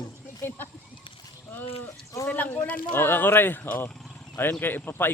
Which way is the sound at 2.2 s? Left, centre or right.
Left.